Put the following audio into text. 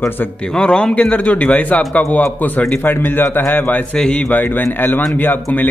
कर सकते हो। रोम के अंदर जो डिवाइस आपका वो आपको सर्टिफाइड मिल जाता है। वैसे ही वाइडवाइन L1 भी आपको मिलेगा।